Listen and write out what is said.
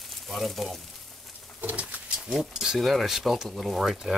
Bada boom. Whoop, see that? I spelt a little right there.